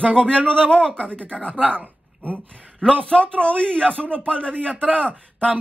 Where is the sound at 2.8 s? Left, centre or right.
Left.